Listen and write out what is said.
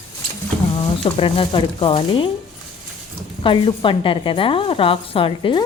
శుభ్రంగా కడుక్కోవాలి. కళ్ళుప్పు అంటారు కదా, రాక్ సాల్ట్.